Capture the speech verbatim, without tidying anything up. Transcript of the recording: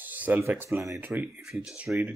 Self-explanatory. If you just read it.